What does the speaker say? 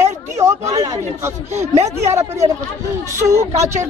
ერთი ოპოლიშვილი მყავს, მეტი არაფერი არ მყავს. სულ.